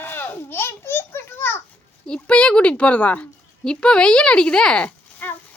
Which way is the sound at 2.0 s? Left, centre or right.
Centre.